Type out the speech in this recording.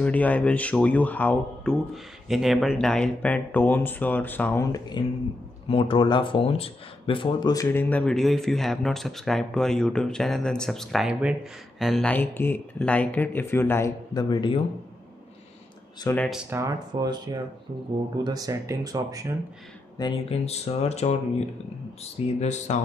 Video I will show you how to enable dialpad tones or sound in Motorola phones. Before proceeding the video, if you have not subscribed to our YouTube channel, then subscribe it and like it if you like the video. So let's start. First you have to go to the settings option, then you can search or see the sound.